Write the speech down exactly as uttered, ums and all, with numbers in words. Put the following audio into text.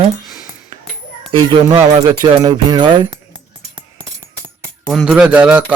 এই জন্য আমার কাছে অনেক ভিড় হয়। বন্ধুরা, যারা।